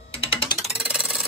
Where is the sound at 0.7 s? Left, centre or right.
Centre.